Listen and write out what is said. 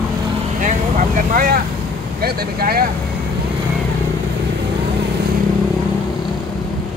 Ngang của Phạm Canh mới á, cái tiệm mì cay á.